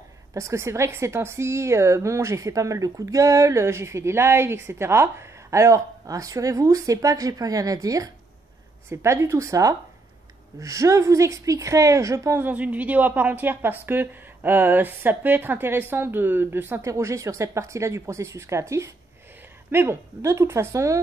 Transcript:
Parce que c'est vrai que ces temps-ci, bon, j'ai fait pas mal de coups de gueule, j'ai fait des lives, etc. Alors, rassurez-vous, c'est pas que j'ai plus rien à dire. C'est pas du tout ça. Je vous expliquerai, je pense, dans une vidéo à part entière, parce que ça peut être intéressant de s'interroger sur cette partie-là du processus créatif. Mais bon, de toute façon,